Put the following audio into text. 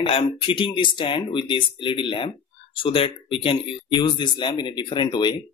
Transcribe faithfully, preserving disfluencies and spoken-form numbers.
I am fitting this stand with this L E D lamp so that we can use this lamp in a different way.